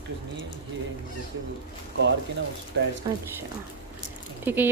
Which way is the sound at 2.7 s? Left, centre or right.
Right.